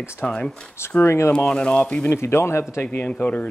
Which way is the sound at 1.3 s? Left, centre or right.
Centre.